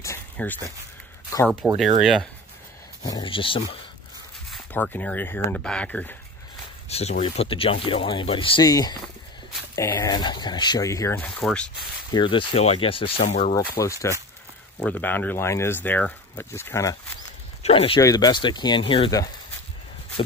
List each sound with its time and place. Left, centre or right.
0.0 s a sound: centre
1.6 s speech: centre
3.0 s speech: centre
4.5 s speech: centre
6.9 s speech: left; by 11.7 s centre
12.1 s speech: centre
17.6 s speech: left